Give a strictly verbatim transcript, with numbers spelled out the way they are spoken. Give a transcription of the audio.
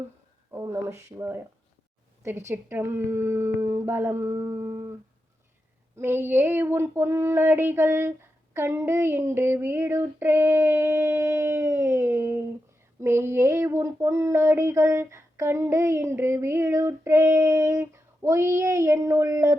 ஓம் நம சிவாய. திருச்சிற்றம்பலம். மெய்யே உன் பொன்னடிகள் கண்டு இன்று வீடுற்றேன். மெய்யே உன் பொன்னடிகள் கண்டு இன்று வீடுற்றேன். ஒய்யே என்னுள்ள.